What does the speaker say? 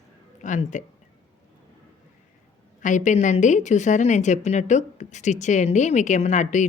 అంతే, అయిపోయిందండి. చూసారా, నేను చెప్పినట్టు స్టిచ్ చేయండి. మీకు ఏమైనా అటు.